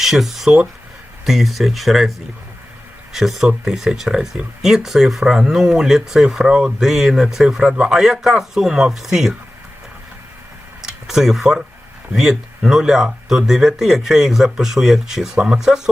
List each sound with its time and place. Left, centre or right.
0.0 s speech: centre
10.8 s a sound: centre
12.1 s speech: centre